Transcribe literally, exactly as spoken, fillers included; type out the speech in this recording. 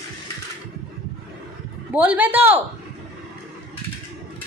বলবে তো?